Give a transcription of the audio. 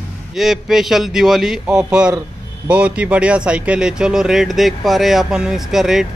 ये special Diwali offer, बहुत ही बढ़िया साइकिल है। चलो रेट देख पा रहे हैं अपन इसका रेट।